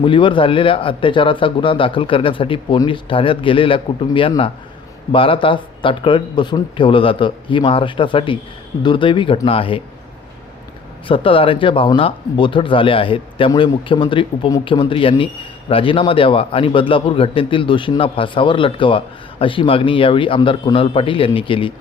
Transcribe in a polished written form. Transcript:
मुलीवर झालेल्या अत्याचाराचा गुन्हा दाखल करण्यासाठी पोलीस ठाण्यात गेलेल्या कुटुंबियांना 12 तास ताटकळत बसून ठेवलं जातं. ही महाराष्ट्रासाठी दुर्दैवी घटना आहे. सत्ताधाऱ्यांच्या भावना बोथट झाल्या आहेत. त्यामुळे मुख्यमंत्री, उपमुख्यमंत्री यांनी राजीनामा द्यावा आणि बदलापूर घटनेतील दोषींना फासावर लटकवा, अशी मागणी यावेळी आमदार कुणाल पाटील यांनी केली.